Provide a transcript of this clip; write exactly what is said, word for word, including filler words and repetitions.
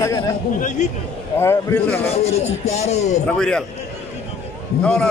Eh, real. Na real. No, no.